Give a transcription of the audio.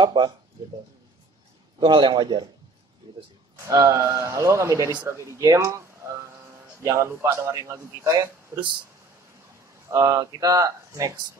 Apa gitu. Itu hal yang wajar gitu sih. Halo, kami dari Strawberry Jam. Jangan lupa dengerin lagu kita ya. Terus kita next.